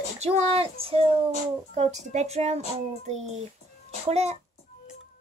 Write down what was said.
Do you want to go to the bedroom or the toilet?